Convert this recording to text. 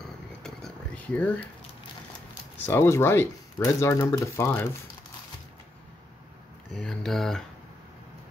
Throw that right here. So I was right. Reds are numbered to 5. And